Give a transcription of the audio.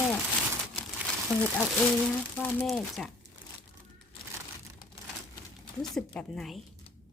เปิดเอาเองนะว่าแม่จะ รู้สึกแบบไหน